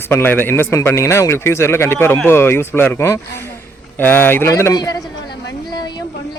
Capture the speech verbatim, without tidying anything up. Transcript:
பண்ணலாம். இதை இன்வெஸ்ட்மெண்ட் பண்ணீங்கன்னா உங்களுக்கு ஃபியூச்சரில் கண்டிப்பாக ரொம்ப யூஸ்ஃபுல்லாக இருக்கும். இதில் வந்து நம்ம வேற சொல்லுவாங்கல்ல, மண்ணுலையும் பொண்ணுலையும்.